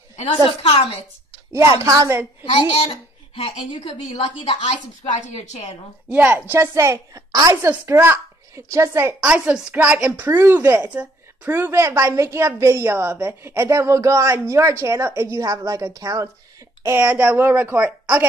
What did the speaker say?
And also comment. Yeah, comment. And you could be lucky that I subscribe to your channel. Yeah, just say, I subscribe. Just say, I subscribe and prove it. Prove it by making a video of it. And then we'll go on your channel if you have like accounts. And we'll record. Okay.